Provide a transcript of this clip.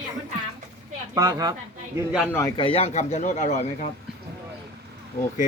ป้าครับ ยืนยันหน่อยไก่ย่างคำชะโนดอร่อยไหมครับ โอเค